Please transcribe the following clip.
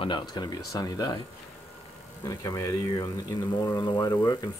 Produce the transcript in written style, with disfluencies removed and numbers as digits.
I know it's going to be a sunny day. I'm going to come out here in the morning on the way to work and